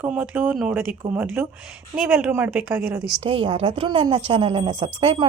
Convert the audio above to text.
ಮೊದಲು, ನೋಡೋದಕ್ಕೂ ಮೊದಲು ನೀವೆಲ್ಲರೂ ಮಾಡಬೇಕಾಗಿರೋದಿಷ್ಟೇ, ಯಾರಾದರೂ ನನ್ನ ಚಾನಲನ್ನು ಸಬ್ಸ್ಕ್ರೈಬ್.